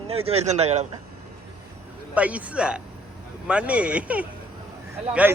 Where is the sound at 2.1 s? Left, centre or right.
Centre.